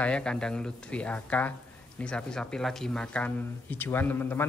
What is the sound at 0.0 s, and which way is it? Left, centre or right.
Speech, centre.